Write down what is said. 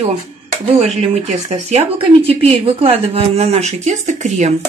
Все, выложили мы тесто с яблоками. Теперь выкладываем на наше тесто крем.